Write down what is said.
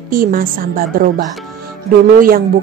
Happy Masamba berubah. Dulu yang